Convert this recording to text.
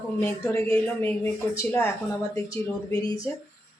মেঘ ধরে গেলো, মেঘ মেঘ করছিল, এখন আবার দেখছি রোদ বেরিয়েছে।